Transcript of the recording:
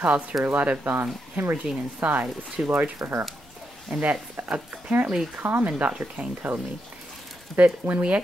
Caused her a lot of hemorrhaging inside. It was too large for her. And that's apparently common, Dr. Kane told me. But when we